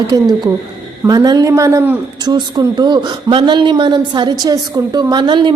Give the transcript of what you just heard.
నాకెందుకు? మనల్ని మనం చూసుకుంటూ, మనల్ని మనం సరిచేసుకుంటూ, మనల్ని.